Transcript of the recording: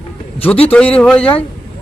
যদি তৈরি হয়ে যায়।